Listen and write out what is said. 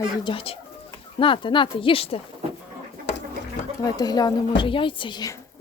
Їдять. Нате, нате, їжте. Давайте глянемо, може, яйця є.